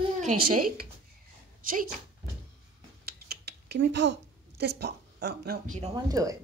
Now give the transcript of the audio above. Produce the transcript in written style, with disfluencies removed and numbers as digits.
Can you shake? Shake. Give me paw. This paw. Oh, no, you don't want to do it.